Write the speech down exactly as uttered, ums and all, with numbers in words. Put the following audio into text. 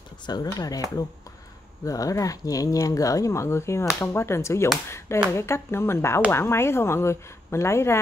Thật sự rất là đẹp luôn. Gỡ ra, nhẹ nhàng gỡ nha mọi người khi mà trong quá trình sử dụng. Đây là cái cách nữa mình bảo quản máy thôi mọi người. Mình lấy ra.